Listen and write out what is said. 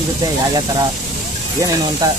ಸಿಗುತ್ತೆ, ಯಾವ ಯಾವ ಥರ ಏನೇನು ಅಂತ.